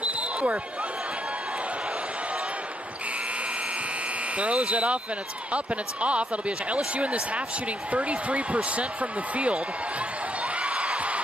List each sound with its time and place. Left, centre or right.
0.0 s basketball bounce: right
4.4 s speech: right
10.6 s a sound: right